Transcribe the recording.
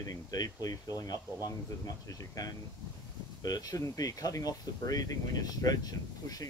Breathing deeply, filling up the lungs as much as you can. But it shouldn't be cutting off the breathing when you stretch and pushing.